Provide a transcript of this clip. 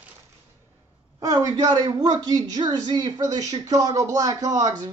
All right, we've got a rookie jersey for the Chicago Blackhawks,